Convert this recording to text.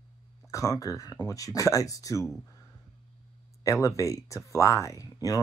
conquer. I want you guys to elevate, to fly. You know